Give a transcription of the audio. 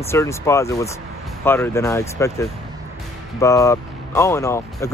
In certain spots it was hotter than I expected, but all in all, a